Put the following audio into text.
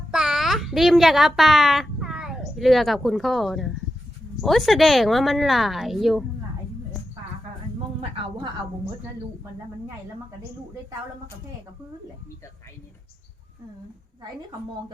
ป๋า ดีมอยากเอาปลา ใช่ เรือกับคุณพ่อนะ โอ้ยแสดงว่ามันหลายอยู่ มันหลายอยู่เลย ปลาก็อันมองมาเอาว่าเอาบ่หมดนะ ลูกมันแล้วมันใหญ่แล้วมันก็ได้ลูกได้เต้าแล้วมันก็แพร่กับพื้นแหละ มีแต่ไซส์นี่ เออไซส์นี่เขามอง